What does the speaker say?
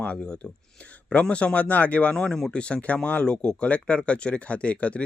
આવ્યું હતું. બ્રહ્મ સમાજના આગેવાનો અને મોટી સંખ્યામાં લોકો કલેક્ટર કચેરી ખાતે એકત્રિત.